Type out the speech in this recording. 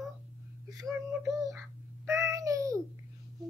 It's going to be burning.